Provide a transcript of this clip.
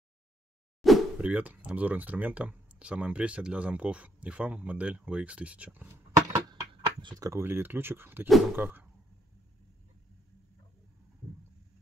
Привет, обзор инструмента. Самоимпрессия для замков IFAM, модель VX1000. Значит, как выглядит ключик в таких замках.